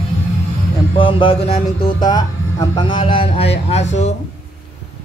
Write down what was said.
Yan po ang bago naming tuta. Ang pangalan ay Aso.